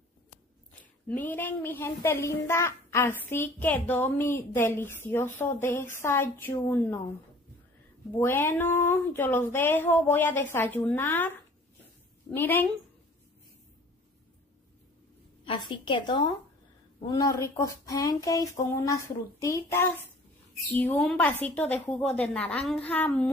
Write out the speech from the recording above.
Miren, mi gente linda, así quedó mi delicioso desayuno. Bueno, yo los dejo, voy a desayunar. Miren, así quedó. Unos ricos pancakes con unas frutitas y un vasito de jugo de naranja.